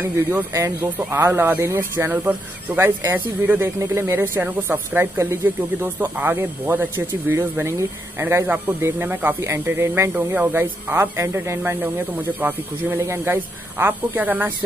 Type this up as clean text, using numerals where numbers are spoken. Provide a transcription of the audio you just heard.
Videos and दोस्तों आग लगा देनी है इस चैनल पर। तो गाइस ऐसी वीडियो देखने के लिए मेरे इस चैनल को सब्सक्राइब कर लीजिए, क्योंकि दोस्तों आगे बहुत अच्छी अच्छी वीडियोस बनेंगी। एंड गाइस आपको देखने में काफी एंटरटेनमेंट होंगे और गाइस आप एंटरटेनमेंट होंगे तो मुझे काफी खुशी मिलेगी। एंड गाइस आपको क्या करना है,